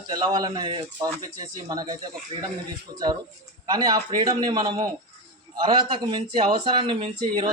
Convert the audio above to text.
తెల్లవాళ్ళని పంపించేసి మనకైతే ఒక ఫ్రీడమ్ని తీసుకొచ్చారు. కానీ ఆ ఫ్రీడమ్ని మనము అర్హతకు మించి, అవసరాన్ని మించి ఈరోజు.